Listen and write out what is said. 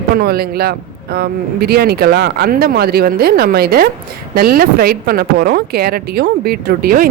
பண்ணுவோம் இல்லைங்களா பிரியாணிக்கெல்லாம், அந்த மாதிரி வந்து நம்ம இதை நல்லா ஃப்ரை பண்ண போகிறோம். கேரட்டையும் பீட்ரூட்டையும்.